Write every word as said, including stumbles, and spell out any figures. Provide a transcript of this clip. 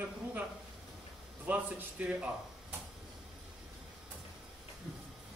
Круга двадцать четыре А.